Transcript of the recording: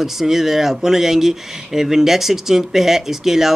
Exchanges वगैरह open हो जाएंगी। विंडेक्स एक्सचेंज पे है, इसके अलावा।